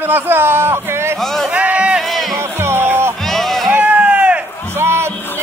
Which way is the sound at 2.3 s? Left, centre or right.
Right.